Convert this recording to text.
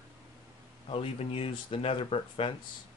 I'll even use the nether brick fence.